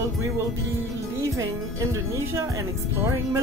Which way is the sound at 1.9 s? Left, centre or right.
Right.